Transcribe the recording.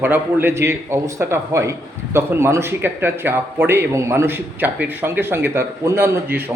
ধরা পড়লে যে অবস্থাটা হয়, তখন মানসিক একটা চাপ পড়ে এবং মানসিক চাপের সঙ্গে সঙ্গে তার অন্যান্য যে।